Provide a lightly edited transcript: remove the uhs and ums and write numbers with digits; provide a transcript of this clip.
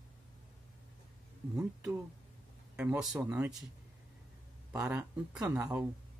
Muito emocionante para um canal.